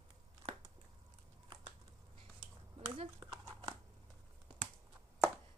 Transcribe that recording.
What is it?